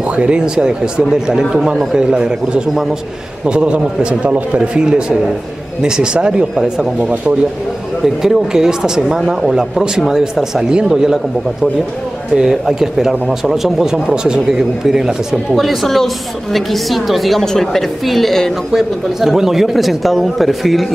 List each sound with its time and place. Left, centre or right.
0.1 s a man's voice: right
8.0 s a man's voice: centre
12.4 s a man's voice: centre